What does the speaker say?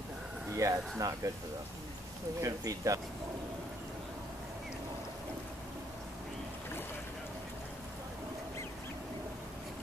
Yeah, it's not good for them. You shouldn't feed ducks.